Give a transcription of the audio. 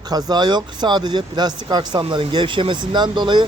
Kaza yok. Sadece plastik aksamların gevşemesinden dolayı.